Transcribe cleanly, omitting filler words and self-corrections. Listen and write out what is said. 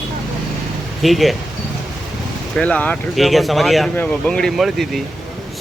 ठीक है। પહેલાં 8 રૂપિયામાં, 5 રૂપિયામાં બંગડી મળતી હતી.